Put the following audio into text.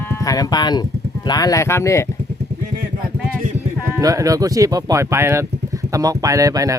ขายน้ำปันร้านอะไรครับนี่ นี่หน่วยกู้ชีพนี่ หน่วยกู้ชีพเอาปล่อยไปนะตะมอกไปเลยไปนะ